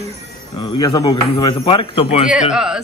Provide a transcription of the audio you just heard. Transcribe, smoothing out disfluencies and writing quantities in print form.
Я забыл, как называется парк, кто помнит.